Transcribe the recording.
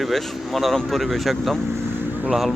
পরিবেশ, মনোরম পরিবেশ, একদম কোলাহল।